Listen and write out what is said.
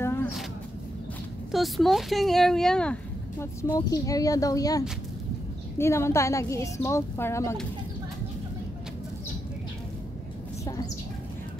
To smoking area. What smoking area daw yan? Hindi naman tayo nag smoke para mag... Saan?